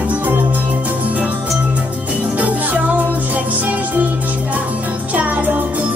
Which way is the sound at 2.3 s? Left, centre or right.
Right.